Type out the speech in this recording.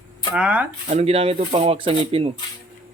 Ha? Anong ginamit mo pang wax sa ngipin mo?